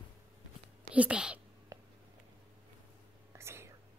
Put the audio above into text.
He's dead. See you.